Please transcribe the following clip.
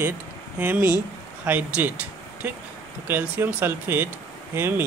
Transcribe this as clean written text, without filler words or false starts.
Hemihydrate, ठीक। तो calcium sulphate Hemy.